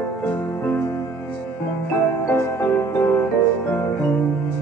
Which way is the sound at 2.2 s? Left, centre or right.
Left.